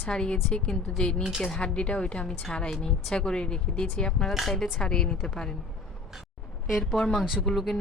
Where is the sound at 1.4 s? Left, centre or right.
Centre.